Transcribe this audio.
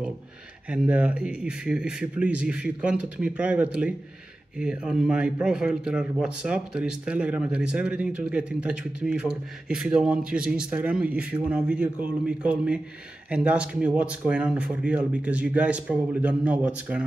And if you please, if you contact me privately on my profile, there are WhatsApp, there is Telegram, there is everything to get in touch with me for if you don't want to use Instagram, if you want to video call me, call me and ask me what's going on for real, because you guys probably don't know what's going on.